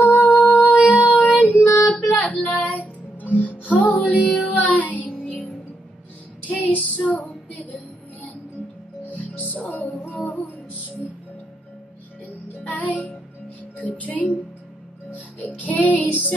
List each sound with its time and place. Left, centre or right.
0.0 s music: left
0.4 s music: centre
0.7 s music: right
1.4 s child singing: left
2.0 s music: left
2.4 s child singing: centre
2.7 s music: left
6.4 s female singing: left
9.0 s music: left
12.5 s music: left